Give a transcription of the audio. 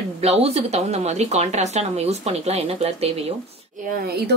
பிளவுஸுக்கு தகுந்த மாதிரி கான்ட்ராஸ்டா நம்ம யூஸ் பண்ணிக்கலாம், என்ன கலர் தேவையோ. இது.